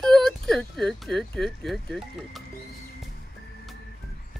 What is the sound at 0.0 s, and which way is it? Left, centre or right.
Speech, centre.